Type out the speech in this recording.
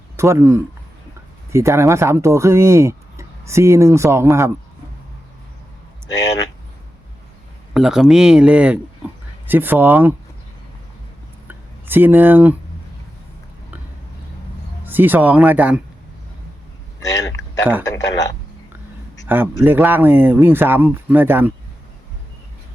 ทวนที่อาจารย์ให้มาสามตัวคือมี 412 นะครับ แม่น แล้วก็มีเลข 12 41 42 นะอาจารย์ แม่น ตัด ครับ ตั้งกันล่ะ ครับ เลขล่างนี่วิ่ง 3 นะอาจารย์